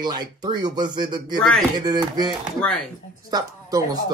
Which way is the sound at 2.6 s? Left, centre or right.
Centre.